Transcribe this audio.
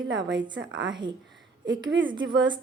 लावायचं आहे. 21 दिवस.